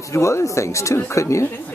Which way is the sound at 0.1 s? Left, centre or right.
Left.